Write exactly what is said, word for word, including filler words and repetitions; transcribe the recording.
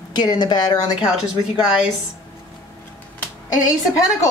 get in the bed or on the couches with you guys. And Ace of Pentacles.